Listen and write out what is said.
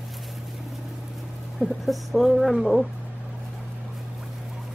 The slow rumble.